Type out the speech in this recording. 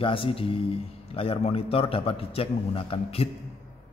Di layar monitor dapat dicek menggunakan Git.